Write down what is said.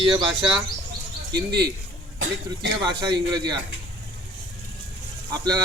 भाषा हिंदी आणि तृतीय भाषा इंग्रजी आहे. आपल्याला.